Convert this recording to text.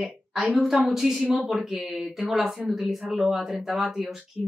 A mí me gusta muchísimo porque tengo la opción de utilizarlo a 30 vatios,